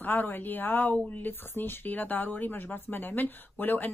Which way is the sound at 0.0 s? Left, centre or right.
Left.